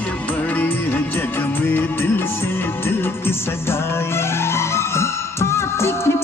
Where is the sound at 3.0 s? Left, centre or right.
Left.